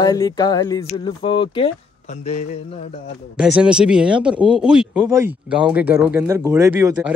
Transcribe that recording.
काली काली जुल्फों के फंदे ना डालो। भैंसे वैसे भी हैं यहाँ पर। ओ ओए ओ भाई, गांव के घरों के अंदर घोड़े भी होते हैं।